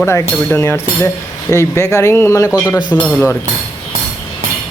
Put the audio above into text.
একটা ভিডিও নিয়ে আসছি যে এই বেকারিং মানে কতটা সোজা হলো আর কি।